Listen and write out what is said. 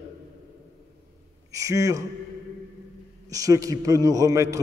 Sur ce qui peut nous remettre.